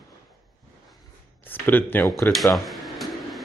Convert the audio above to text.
Sprytnie ukryta.